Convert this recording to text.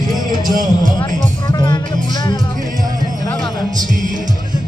যাও আমি কত সুখে আছি।